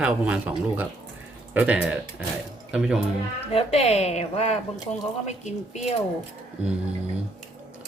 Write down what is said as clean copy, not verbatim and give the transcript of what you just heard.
ข้าวประมาณ2ลูกครับ แล้วแต่ท่านผู้ชม แล้วแต่ว่าบางคนเขาก็ไม่กินเปรี้ยว อืม